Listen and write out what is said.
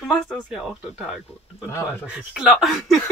Du machst das ja auch total gut und toll. Das ist Ich glaube.